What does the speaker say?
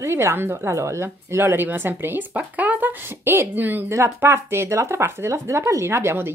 Rivelando la LOL. Le LOL arrivano sempre in spaccata e dall'altra parte della pallina abbiamo degli